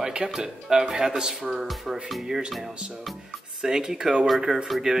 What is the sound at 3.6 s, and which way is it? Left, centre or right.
Speech, centre.